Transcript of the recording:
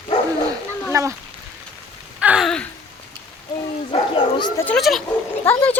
নামো। এই যে কি অবস্থা, চলো চলো তাড়াতাড়ি।